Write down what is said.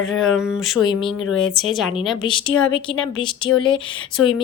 Swimming রয়েছে, জানি না বৃষ্টি হবে কি না, বৃষ্টি হলে সুইমিং।